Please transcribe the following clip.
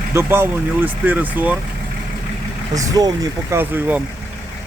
Добавлені листи ресор. Ззовні показую вам.